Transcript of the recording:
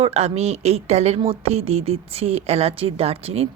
আমি এই তেলের মধ্যেই দিয়ে দিচ্ছি এলাচি, দারচিনি।